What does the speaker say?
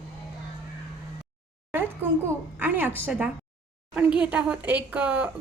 हळद कुंकू आणि अक्षदा. आपण घेत आहोत एक.